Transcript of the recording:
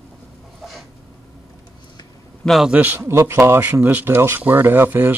Now this Laplacian, this del squared f, is